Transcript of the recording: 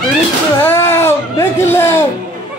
We need some help! Nicolette!